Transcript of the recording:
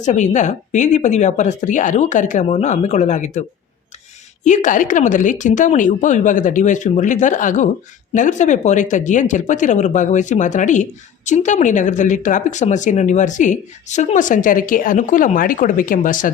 ನಗರಸಭೆಯಿಂದ ಬೀದಿ ಬದಿ ವ್ಯಾಪಾರಸ್ಥರಿಗೆ ಅರಿವು ಕಾರ್ಯಕ್ರಮವನ್ನು ಹಮ್ಮಿಕೊಳ್ಳಲಾಗಿತ್ತು. ಈ ಕಾರ್ಯಕ್ರಮದಲ್ಲಿ ಚಿಂತಾಮಣಿ ಉಪವಿಭಾಗದ ಡಿವೈಎಸ್ಪಿ ಮುರಳೀಧರ್ ಹಾಗೂ ನಗರಸಭೆ ಪೌರಾಯುಕ್ತ ಜಿಎನ್ ಚಲಪತಿರವರು ಭಾಗವಹಿಸಿ ಮಾತನಾಡಿ, ಚಿಂತಾಮಣಿ ನಗರದಲ್ಲಿ ಟ್ರಾಫಿಕ್ ಸಮಸ್ಯೆಯನ್ನು ನಿವಾರಿಸಿ ಸುಗಮ ಸಂಚಾರಕ್ಕೆ ಅನುಕೂಲ ಮಾಡಿಕೊಡಬೇಕೆಂಬ.